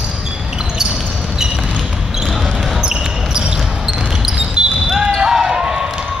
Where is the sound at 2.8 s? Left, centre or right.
Centre.